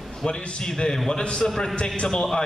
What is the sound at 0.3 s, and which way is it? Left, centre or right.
A man's voice, left.